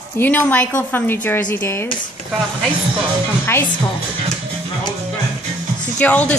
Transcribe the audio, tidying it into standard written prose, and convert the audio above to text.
You know Michael from New Jersey days. From high school. From high school. My oldest friend. This is your oldest.